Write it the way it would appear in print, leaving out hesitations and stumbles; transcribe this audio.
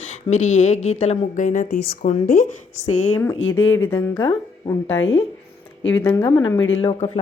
మీరు ఏ గీతల ముగ్గైనా తీసుకోండి, సేమ్ ఇదే విధంగా ఉంటాయి. ఈ విధంగా మనం మిడిల్లో ఒక